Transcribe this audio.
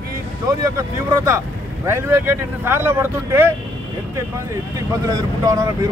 ఈ చోరీ యొక్క తీవ్రత, రైల్వే గేట్ ఎన్నిసార్లు పడుతుంటే ఎంత ఇబ్బందులు ఎదుర్కొంటా ఉన్నారో మీరు.